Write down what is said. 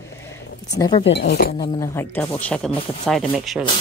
It's never been opened. I'm gonna like double check and look inside to make sure that